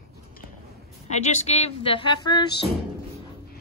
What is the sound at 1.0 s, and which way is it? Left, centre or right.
Speech, left.